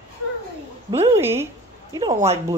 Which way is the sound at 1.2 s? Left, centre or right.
Centre.